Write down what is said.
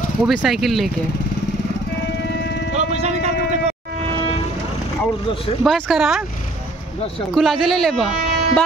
वो भी साइकिल लेके। चलो पैसा निकाल के देखो। और 10 से बस करा। 10। कुल आजे ले लेबा।